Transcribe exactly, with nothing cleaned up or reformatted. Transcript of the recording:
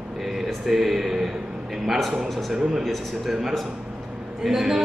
Eh, este, en marzo vamos a hacer uno, el diecisiete de marzo. ¿En dónde?